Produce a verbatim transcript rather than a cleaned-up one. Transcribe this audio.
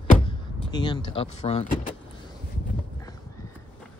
And up front,